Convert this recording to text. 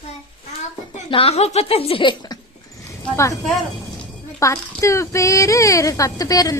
45. 10 பேர். 10 பேர். 10 பேர்.